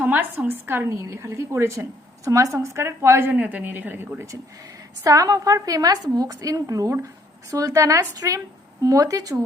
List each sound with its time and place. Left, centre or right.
0.0 s a woman's voice: right
0.9 s a woman's voice: right
3.3 s a woman's voice: right
5.0 s a woman's voice: right